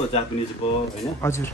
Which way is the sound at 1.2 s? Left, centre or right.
Centre.